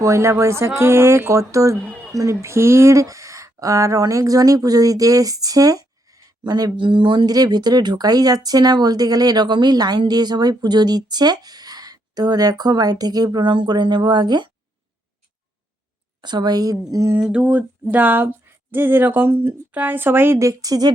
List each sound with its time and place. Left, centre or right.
0.0 s speech: right
6.8 s speech: right
7.3 s speech: right
13.4 s speech: right
16.2 s speech: right
16.9 s speech: right
17.2 s a sound: centre; by 20.4 s right
20.4 s speech: right